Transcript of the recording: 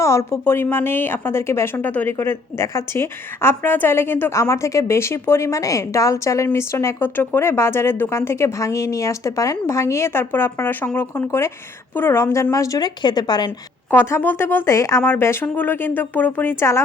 অল্প পরিমাণেই আপনাদেরকে বেসনটা তৈরি করে দেখাচ্ছি। আপনারা চাইলে কিন্তু আমার থেকে বেশি পরিমাণে ডাল চালের মিশ্রণ একত্র করে বাজারের দোকান থেকে ভাঙিয়ে নিয়ে আসতে পারেন। ভাঙিয়ে তারপর আপনারা সংরক্ষণ করে পুরো রমজান মাস জুড়ে খেতে পারেন। কথা বলতে বলতে আমার বেসনগুলো কিন্তু পুরোপুরি চালা।